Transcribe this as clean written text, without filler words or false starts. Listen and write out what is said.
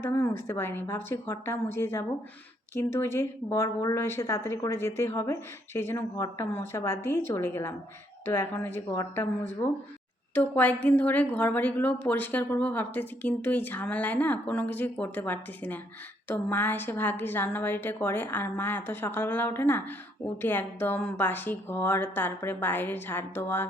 একদমই মুছতে পারিনি। ভাবছি ঘরটা মুছে যাব, কিন্তু ওই যে বর বললো এসে তাড়াতাড়ি করে যেতেই হবে, সেই জন্য ঘরটা মোছা বাদ দিয়েই চলে গেলাম। তো এখন ওই যে ঘরটা মুছবো। তো কয়েকদিন ধরে ঘর বাড়িগুলো পরিষ্কার করবো ভাবতেছি, কিন্তু এই ঝামেলায় না কোনো কিছুই করতে পারতেছি না। তো মা এসে ভাগ্যিস রান্নাবাড়িটা করে, আর মা এত সকালবেলা ওঠে না, উঠে একদম বাসি ঘর, তারপরে বাইরে ঝাড় দেওয়া।